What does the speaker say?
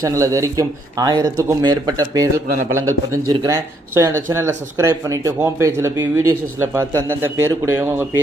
சேனலில் இது வரைக்கும் 1000க்கும் மேற்பட்ட பேர்களுக்குண்டான பலன்கள் பதிஞ்சிருக்கிறேன். ஸோ அந்த சேனலை சப்ஸ்கிரைப் பண்ணிவிட்டு ஹோம் பேஜில் போய் வீடியோஸில் பார்த்து அந்தந்த பேருக்குடையவங்க உங்கள்.